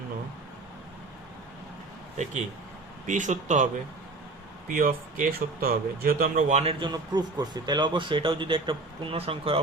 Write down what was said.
কি পি সত্য হবে, পি অফ কে সত্য হবে। যেহেতু আমরা ওয়ানের জন্য প্রুফ করছি, তাহলে অবশ্যই এটাও যদি একটা পূর্ণ সংখ্যা।